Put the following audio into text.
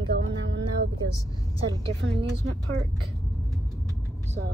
Go on that one though because it's at a different amusement park. So.